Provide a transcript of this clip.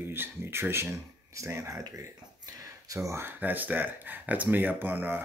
Nutrition, staying hydrated. So that's that. That's me up on